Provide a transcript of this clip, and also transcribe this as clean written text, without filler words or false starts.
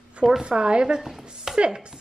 4, 5, 6.